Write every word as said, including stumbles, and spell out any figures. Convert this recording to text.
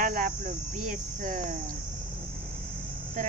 आलं आपलं बेसन. तर.